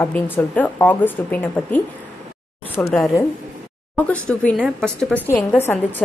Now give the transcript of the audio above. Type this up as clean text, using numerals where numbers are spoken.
அப்படின்னு சொல்லிட்டு ஆகஸ்ட் டுபினை பற்றி சொல்கிறாரு. ஆகஸ்ட் டுபினை ஃபஸ்ட்டு எங்கே சந்திச்சார்?